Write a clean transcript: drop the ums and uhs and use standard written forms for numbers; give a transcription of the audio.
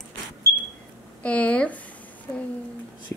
Eu sei.